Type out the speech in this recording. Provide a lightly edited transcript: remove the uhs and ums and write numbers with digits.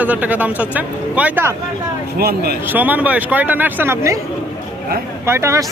হাজার টাকা দাম চাচ্ছে। কয় দাঁত? সমান বয়স। সমান বয়স। কয়টা নাচছেন আপনি? হ্যাঁ? কয়টা?